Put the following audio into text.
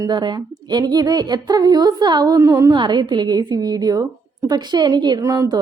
എന്താ പറയുക, എനിക്കിത് എത്ര വ്യൂസ് ആവുമെന്നൊന്നും അറിയത്തില്ല ഗൈസ് ഈ വീഡിയോ. പക്ഷേ എനിക്ക് ഇടണമെന്ന് തോന്നി.